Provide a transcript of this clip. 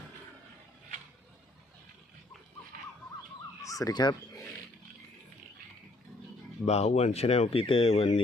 สวัสดีครับ บ่าวอ้วน Channel ปีเตอร์วัน